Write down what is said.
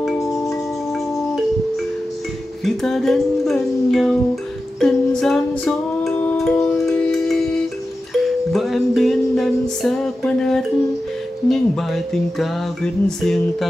Khi ta đến bên nhau tình gian dối, và em biết anh sẽ quên hết những bài tình ca viết riêng ta.